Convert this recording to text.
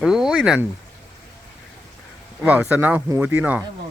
อุ้ยนั่นเว้าสนอหูติเนาะ